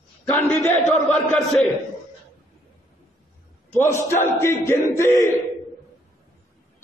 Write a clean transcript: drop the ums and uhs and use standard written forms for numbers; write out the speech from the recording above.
Candidate और worker से postal की गिनती।